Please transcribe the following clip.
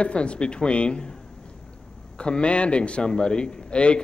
Difference between commanding somebody, A.